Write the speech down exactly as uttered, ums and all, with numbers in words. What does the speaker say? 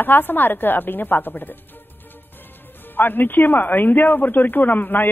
பிரகாசமா இருக்கு அப்படின்னு பார்க்கப்படுது. நிச்சயமா இந்தியாவை பொறுத்த வரைக்கும் நம் நான்.